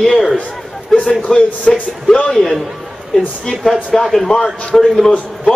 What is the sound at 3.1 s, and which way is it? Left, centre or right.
Speech, centre.